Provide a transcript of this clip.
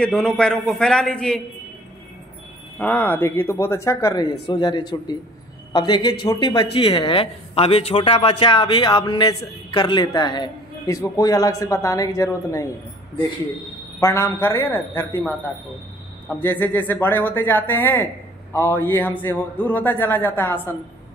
दोनों पैरों को फैला लीजिए। हाँ देखिए तो बहुत अच्छा कर रही है, सो जा रही है छोटी। अब देखिए छोटी बच्ची है, अब ये छोटा बच्चा अभी अपने कर लेता है, इसको कोई अलग से बताने की जरूरत नहीं है। देखिए प्रणाम कर रही है ना धरती माता को। अब जैसे जैसे बड़े होते जाते हैं और ये हमसे दूर होता चला जाता है आसन।